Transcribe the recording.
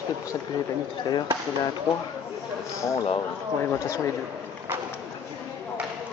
C'est pour celle que j'avais pas mis tout à l'heure, c'est la 3. Prends là, ouais. Ouais, bah, de toute façon les deux.